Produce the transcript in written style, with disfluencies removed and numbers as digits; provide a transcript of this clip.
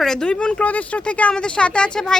দুই বোন cloth store থেকে আমাদের সাথে আছে ভাই।